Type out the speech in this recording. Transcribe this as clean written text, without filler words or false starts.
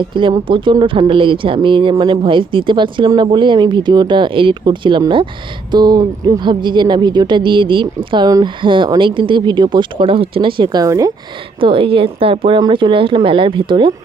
Actually আমার প্রচণ্ড ঠান্ডা লেগেছে, আমি মানে ভয়েস দিতে পারছিলাম না বলেই আমি ভিডিওটা এডিট করছিলাম না। তো ভাবছি যে না, ভিডিওটা দিয়ে দিই, কারণ হ্যাঁ, অনেক দিন থেকে ভিডিও পোস্ট করা হচ্ছে না সে কারণে। তো এই যে তারপরে আমরা চলে আসলাম মেলার ভেতরে।